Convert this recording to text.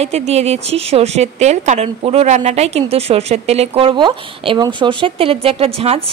এতে দিয়ে দিচ্ছি সর্ষের তেল, কারণ পুরো রান্নাটাই কিন্তু সর্ষের তেলে করব এবং সর্ষের তেলের যে একটা ঝাঁঝ।